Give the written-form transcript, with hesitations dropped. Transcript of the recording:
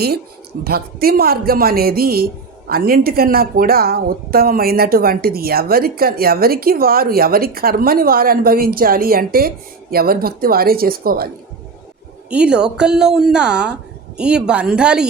భక్తి మార్గం అనేది అన్నింటికన్నా కూడా ఉత్తమమైనటువంటిది. ఎవరికి వారు, ఎవరి కర్మని వారు అనుభవించాలి అంటే ఎవరి భక్తి వారే చేసుకోవాలి. ఈ లోకంలో ఉన్న ఈ బంధాలు.